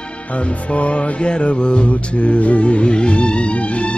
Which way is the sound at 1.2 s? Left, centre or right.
Left.